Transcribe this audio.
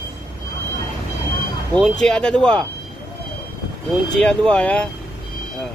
Kunci ada dua. Kunci ada dua ya. Nah.